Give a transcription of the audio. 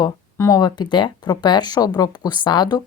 Мова піде про першу обробку саду.